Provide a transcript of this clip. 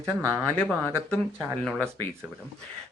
വെച്ചാൽ നാല് ഭാഗത്തും ചാലിനുള്ള സ്പേസ് വിടും.